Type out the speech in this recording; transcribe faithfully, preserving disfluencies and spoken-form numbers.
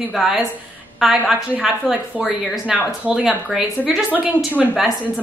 You guys, I've actually had for like four years now. It's holding up great. So if you're just looking to invest in some